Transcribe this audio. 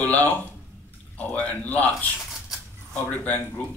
Allow our enlarged Public Bank Group.